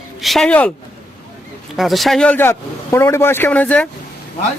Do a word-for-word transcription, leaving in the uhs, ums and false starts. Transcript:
শাহিওয়াল। আচ্ছা, শাহিওয়াল জাত। মোটামুটি বয়স কেমন হয়েছে? ভাই।